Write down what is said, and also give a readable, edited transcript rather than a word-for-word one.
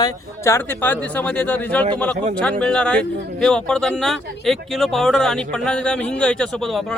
आहे. 4 ते 5 दिवसामध्ये याचा रिझल्ट तुम्हाला खूप छान मिळणार आहे. हे वापरताना 1 किलो पावडर आणि 50 ग्रॅम हिंग याच्यासोबत वापरावं.